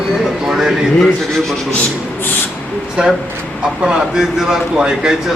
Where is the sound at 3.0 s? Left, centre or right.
Right.